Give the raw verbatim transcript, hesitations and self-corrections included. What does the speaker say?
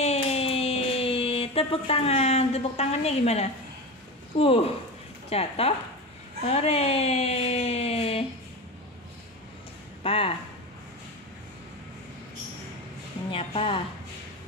Tepuk tangan, tepuk tangannya gimana? Uh, jatuh. Hore. Apa? Ini apa?